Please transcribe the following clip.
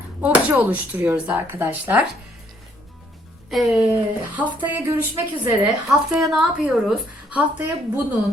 Obje oluşturuyoruz arkadaşlar. Haftaya görüşmek üzere. Haftaya ne yapıyoruz? Haftaya bunun